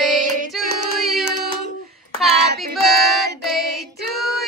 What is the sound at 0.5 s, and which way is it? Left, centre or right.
Singing, centre.